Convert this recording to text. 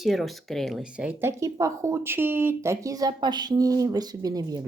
Всі розкрилися. І такі пахучі, такі запашні, ви собі не уявляєте.